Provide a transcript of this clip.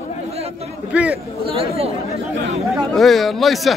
بيع. إيه الله يسهل.